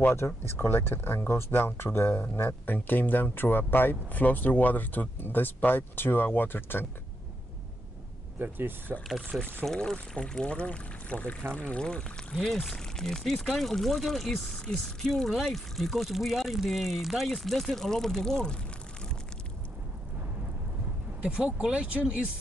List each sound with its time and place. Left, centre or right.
0.1 s speech: left
8.4 s speech: right
9.7 s speech: centre
12.4 s speech: centre
21.2 s speech: centre